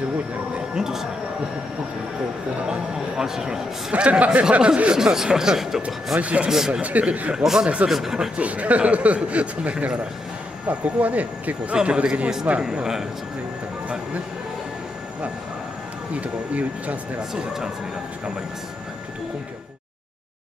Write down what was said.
動いてないんで。本当ですね。本当にこうな感じ。安心しました。ちょっと安心してください。わかんないですよ、でも。そうですね。そんな言いながら。まあここはね、結構積極的に、まあ、見たんですけどね。まあいいとこ、いいチャンス狙って。そうですね、チャンス狙って頑張ります。ちょっと今季は。